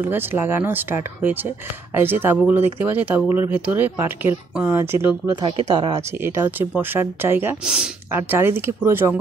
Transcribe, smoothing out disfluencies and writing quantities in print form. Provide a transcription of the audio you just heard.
গাছ লাগানো স্টার্ট হয়েছে। আর এই যে তাঁবুগুলো দেখতে পাচ্ছি, তাঁবুগুলোর ভেতরে পার্কের যে লোকগুলো থাকে তারা আছে। এটা হচ্ছে বসার জায়গা, আর চারিদিকে পুরো জঙ্গল।